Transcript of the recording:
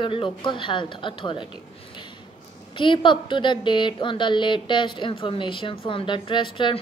Your local health authority. Keep up to the date on the latest information from the trusted.